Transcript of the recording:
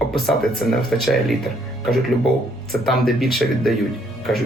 Описати це не вистачає літер. Кажуть, любов — це там, де більше віддають. Кажуть.